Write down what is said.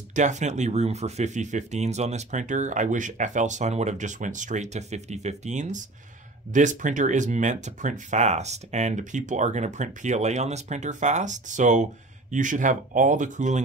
Definitely room for 5015s on this printer. I wish FLSUN would have just went straight to 5015s. This printer is meant to print fast, and people are going to print PLA on this printer fast. So you should have all the cooling.